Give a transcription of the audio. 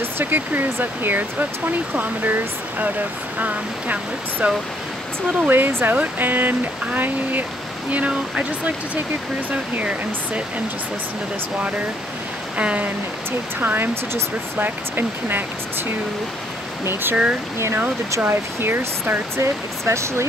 Just took a cruise up here. It's about 20 kilometers out of Kamloops, so it's a little ways out, and I just like to take a cruise out here and sit and just listen to this water and take time to just reflect and connect to nature. You know, the drive here starts it, especially.